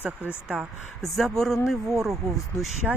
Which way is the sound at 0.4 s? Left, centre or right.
Centre.